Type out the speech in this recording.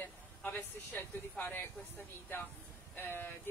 Avesse scelto di fare questa vita di